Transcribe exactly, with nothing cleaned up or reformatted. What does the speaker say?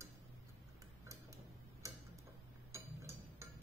(no speech)